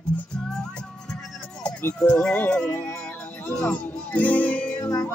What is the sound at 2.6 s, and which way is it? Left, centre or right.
Speech, left.